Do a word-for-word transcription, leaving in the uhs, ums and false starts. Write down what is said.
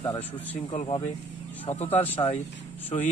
তারা সুশৃঙ্খলভাবে সততার সহিত।